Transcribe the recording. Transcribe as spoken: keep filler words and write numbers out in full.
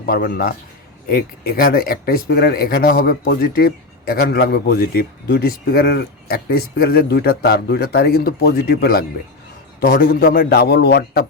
পারবেন না। এখানে একটা স্পিকারের এখানে হবে পজিটিভ, এখানে লাগবে পজিটিভ। দুইটি স্পিকারের একটা স্পিকারের যে দুইটা তার, দুইটা তারই কিন্তু পজিটিভে লাগবে। তখনই কিন্তু আমরা ডাবল ওয়াটটা।